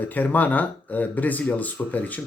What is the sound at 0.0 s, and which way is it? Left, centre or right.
Speech, left.